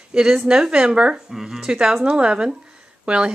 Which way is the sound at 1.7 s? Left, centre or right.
Centre.